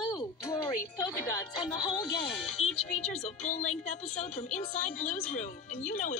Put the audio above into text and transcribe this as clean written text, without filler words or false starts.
Blue, Rory, Polka Dots, and the whole gang. Each features a full-length episode from inside Blue's room, and you know what.